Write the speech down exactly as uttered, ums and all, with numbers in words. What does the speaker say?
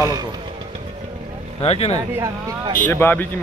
वालों को, है कि नहीं? ये भाभी की।